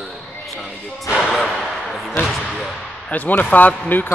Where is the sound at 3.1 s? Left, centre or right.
Left.